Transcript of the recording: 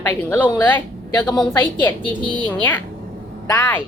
ไปถึงก็ลงเลย เจอกระมงไซส์7 GT อย่างเงี้ย ได้